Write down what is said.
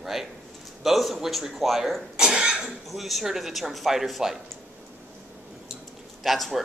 Right? Both of which require, who's heard of the term fight or flight? That's where